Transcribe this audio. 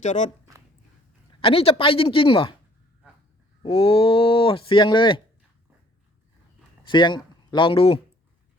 จอดรถ อันนี้จะไปจริงๆเหรอ โอ้ เสี่ยงเลย เสี่ยงลองดู